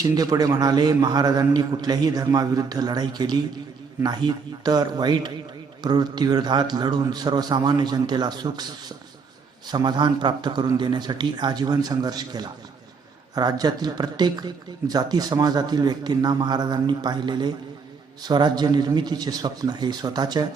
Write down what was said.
शिंदे पुढे म्हणाले, महाराजांनी कुठल्याही धर्माविरुद्ध लढाई केली नाही, तर वाईट प्रवृत्तीविरोधात लढून सर्वसामान्य जनतेला सुख समाधान प्राप्त करून देण्यासाठी आजीवन संघर्ष केला. राज्यातील प्रत्येक जाती समाजातील व्यक्तींना महाराजांनी पाहिलेले स्वराज्य निर्मितीचे स्वप्न हे स्वतःच्या.